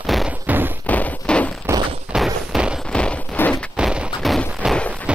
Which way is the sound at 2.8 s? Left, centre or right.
Centre.